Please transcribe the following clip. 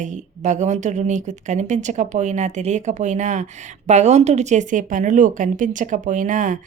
భగవంతుడు నీకు కనిపించకపోయినా, తెలియకపోయినా, భగవంతుడు చేసే పనులు కనిపించకపోయినా.